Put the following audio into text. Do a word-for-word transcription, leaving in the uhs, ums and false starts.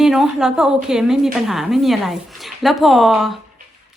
เนาะเราก็โอเคไม่มีปัญหาไม่มีอะไร แล้วพอ